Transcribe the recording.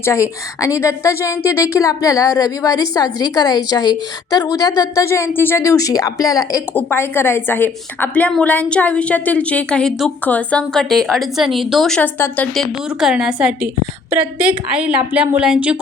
आहे आणि दत्त जयंती देखील आपल्याला रविवारी साजरी करायची आहे. तर उद्या दत्त जयंतीच्या दिवशी आपल्याला एक उपाय करायचा आहे. आपल्या मुलांच्या आयुष्यातील जे काही दुःख, संकटे, अडचणी, दोष असतात तर ते दूर करण्यासाठी प्रत्येक आईला आपल्या मुलांची.